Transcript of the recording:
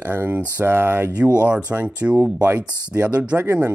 And you are trying to bite the other dragon and